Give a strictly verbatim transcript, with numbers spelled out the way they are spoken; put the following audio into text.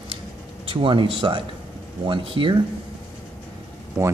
Two on each side. One here, one.